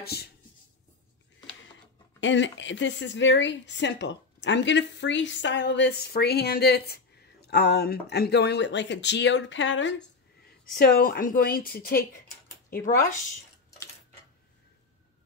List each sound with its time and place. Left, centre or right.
0.0 s speech: left
2.1 s a woman's voice: left
10.7 s a woman's voice: left